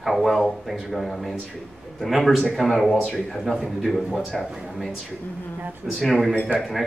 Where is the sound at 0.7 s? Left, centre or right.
Centre.